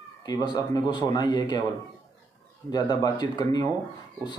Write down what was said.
कि बस अपने को सोना ही है केवल, ज़्यादा बातचीत करनी हो उस।